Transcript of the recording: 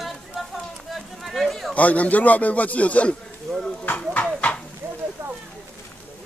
Ayi, namdjeru abe mvatsiyo tsena.